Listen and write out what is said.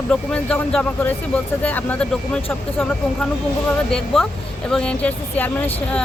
Documents যখন জমা করেছি, বলছে যে আপনাদের ডকুমেন্ট সব কিছু আমরা পুঙ্খানুপুঙ্খভাবে দেখব এবং এনটিআরসি চেয়ারম্যানের।